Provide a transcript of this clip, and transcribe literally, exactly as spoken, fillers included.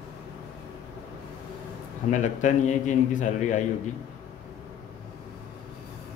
हमें लगता नहीं है कि इनकी सैलरी आई होगी।